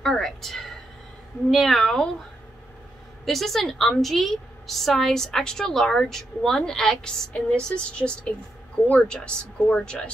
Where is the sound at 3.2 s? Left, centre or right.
Centre.